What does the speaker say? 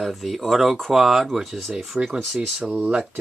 The AutoQuad, which is a frequency selective